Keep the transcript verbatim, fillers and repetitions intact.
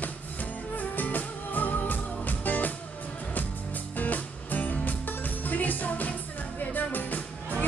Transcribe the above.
We need Sean Kingston up here, don't we?